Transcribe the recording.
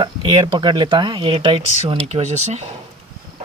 Air पकड़ लेता है एयर टाइट होने की वजह से।